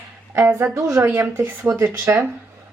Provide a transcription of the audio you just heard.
Za dużo jem tych słodyczy.